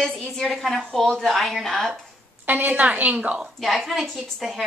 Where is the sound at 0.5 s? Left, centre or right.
Centre.